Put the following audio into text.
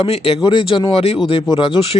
আগামী 11ই জানুয়ারি উদয়পুর রাজস্বী।